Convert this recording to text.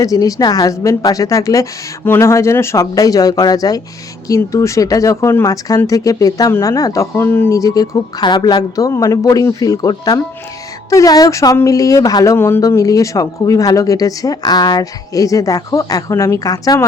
জিনিস না, হাজব্যান্ড পাশে থাকলে মনে হয় যেন সবটাই জয় করা যায়, কিন্তু সেটা যখন মাঝখান থেকে পেতাম না না, তখন নিজেকে খুব খারাপ লাগতো, মানে বোরিং ফিল করতাম। তো যাই হোক, সব মিলিয়ে ভালো মন্দ মিলিয়ে সব খুবই ভালো কেটেছে। আর এই যে দেখো, এখন আমি কাঁচা